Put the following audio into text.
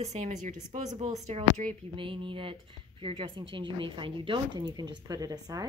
The same as your disposable sterile drape, you may need it for your dressing change, you may find you don't, and you can just put it aside.